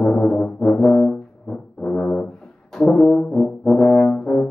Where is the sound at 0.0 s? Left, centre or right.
Centre.